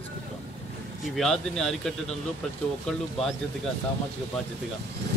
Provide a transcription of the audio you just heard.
ఈ వ్యాధిని అరికట్టడంలో ప్రతి ఒక్కళ్ళు బాధ్యతగా, సామాజిక బాధ్యతగా.